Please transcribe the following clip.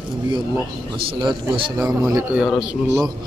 नबी अल्लाह, अस्सलातु वस्सलामु अलैका या रसूलुल्लाह।